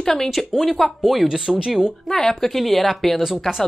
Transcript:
Praticamente único apoio de Sun Ji-woo na época que ele era apenas um caçador.